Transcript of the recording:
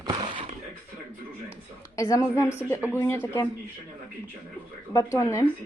Zamówiłam sobie ogólnie takie batony.